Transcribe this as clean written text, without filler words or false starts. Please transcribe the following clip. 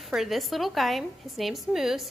For this little guy, his name's Moose.